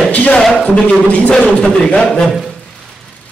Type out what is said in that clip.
기자 분들께 먼저 인사 좀 부탁드릴까요? 네.